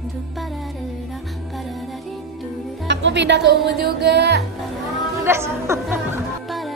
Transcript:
Aku pindah ke ungu juga. Udah.